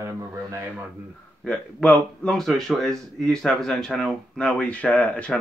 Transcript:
I don't know my real name. Yeah. Well, long story short is he used to have his own channel. Now we share a channel.